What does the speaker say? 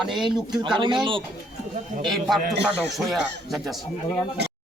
মানে এই লোকটির কারণে এই পার্কটা ধ্বংস হয়ে যাইতেছে।